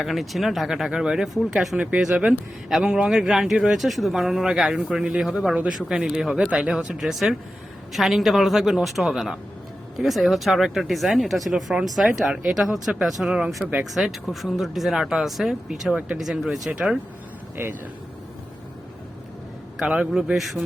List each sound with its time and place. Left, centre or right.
0.0 s speech: centre
2.1 s speech: right
2.8 s speech: centre
17.6 s speech: right
19.8 s speech: centre
20.3 s speech: centre